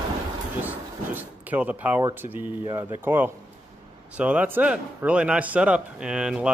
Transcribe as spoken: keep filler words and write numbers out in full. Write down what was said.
You just, just kill the power to the, uh, the coil. So that's it. Really nice setup and.